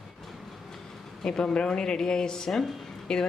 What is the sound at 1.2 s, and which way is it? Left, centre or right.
A woman's voice, centre.